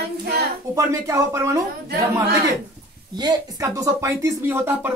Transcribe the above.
ऊपर में क्या हुआ? परमाणु द्रव्यमान। देखिए ये इसका 235 भी होता है।